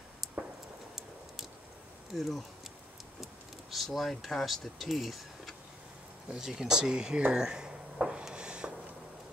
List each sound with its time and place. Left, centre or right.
0.9 s tick-tock: centre
2.1 s speech: centre
3.7 s speech: centre
7.3 s a sound: centre